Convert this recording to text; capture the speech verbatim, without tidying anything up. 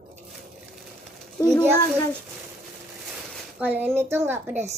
Jadi Ini dua aku guys. Kalau ini tuh nggak pedas.